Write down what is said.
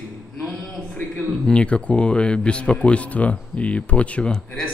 Никакого беспокойства и прочего.